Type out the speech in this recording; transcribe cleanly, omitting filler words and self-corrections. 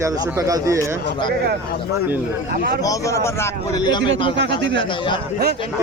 1300 টাকা দিয়ে নিল।